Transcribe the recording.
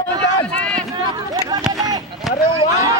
अरे वाह।